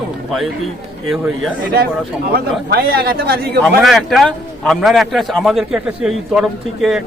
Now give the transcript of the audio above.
ভয়েতেই এ হয়ে যায়, এটা করা সম্ভব নয়। আমরা একটা আমাদেরকে একটা সেই তরফ থেকে।